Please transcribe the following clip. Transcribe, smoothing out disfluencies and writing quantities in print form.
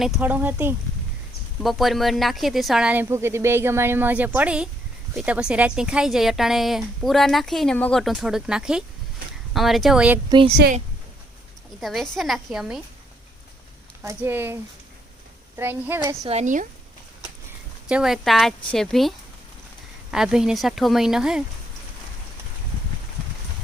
થોડું હતી, બપોર મોર નાખી હતી સણાને ભૂકી હતી, બે ગમાણીમાં હજે પડી પછી તો પછી રાતની ખાઈ જાય. અટાણે પૂરા નાખીને મગોટું થોડુંક નાખી. અમારે જવો એક ભીંસ છે, એ તો વેસે નાખી અમે. હજે ત્રણ હે વેસવાની. જવો એક તો આ જ છે ભી, આ ભીને છઠ્ઠો મહિનો હે.